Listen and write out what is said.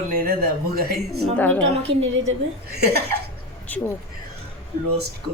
নেড়ে দেবো guys. Mummy, এটা আমাকে নেড়ে দেবে। চুপ। রোস্ট।